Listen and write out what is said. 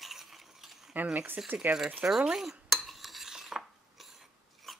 And mix it together thoroughly.